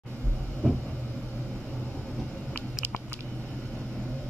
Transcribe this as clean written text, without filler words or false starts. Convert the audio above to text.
(no speech)